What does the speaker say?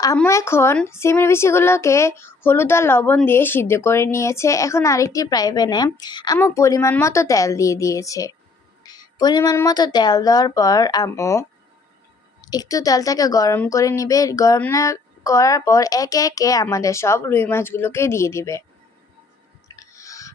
আম্মু এখন সিমের বিচিগুলোকে হলুদ আর লবণ দিয়ে সিদ্ধ করে নিয়েছে। এখন আরেকটি ফ্রাই প্যানে আম্মু পরিমাণ মতো তেল দিয়ে দিয়েছে। পরিমাণ মতো তেল দেওয়ার পর আম্মু একটু তেলটাকে গরম করে নিবে। গরম না করার পর একে একে আমাদের সব রুই মাছগুলোকে দিয়ে দিবে।